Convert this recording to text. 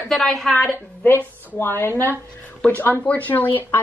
That I had this one, which unfortunately I